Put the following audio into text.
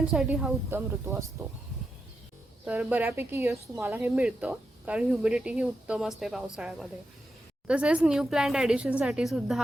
साठी हा उत्तम ऋतू असतो. तर बऱ्यापैकी यश तुम्हाला हे मिळतं, कारण ह्युमिडिटी ही उत्तम असते पावसाळ्यामध्ये. तसेच न्यू प्लांट ॲडिशनसाठी सुद्धा.